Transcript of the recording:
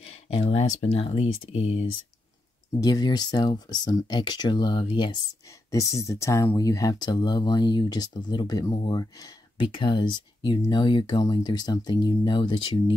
And last but not least is give yourself some extra love. Yes, this is the time where you have to love on you just a little bit more, because you know you're going through something. You know that you need.